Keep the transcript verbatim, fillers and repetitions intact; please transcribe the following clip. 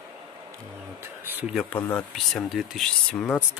Вот. Судя по надписям, две тысячи семнадцатого.